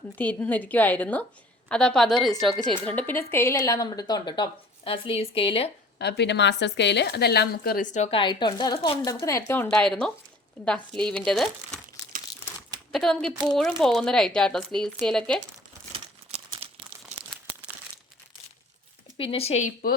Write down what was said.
തീർന്നിരിക്കുമായിരുന്നു. അതപ്പോൾ അത് റീസ്റ്റോക്ക് ചെയ്തിട്ടുണ്ട്. പിന്നെ സ്കെയിലെല്ലാം നമ്മുടെ അടുത്തുണ്ട് കേട്ടോ. സ്ലീവ് സ്കെയില്, പിന്നെ മാസ്റ്റർ സ്കെയില്, അതെല്ലാം നമുക്ക് റീസ്റ്റോക്ക് ആയിട്ടുണ്ട്. അതൊക്കെ ഉണ്ട്, നമുക്ക് നേരത്തെ ഉണ്ടായിരുന്നു. ഇതാ സ്ലീവിന്റെത്. ഇതൊക്കെ നമുക്ക് ഇപ്പോഴും പോകുന്നൊരു ഐറ്റം കേട്ടോ, സ്ലീവ് സ്കെയിലൊക്കെ. പിന്നെ ഷേപ്പ്.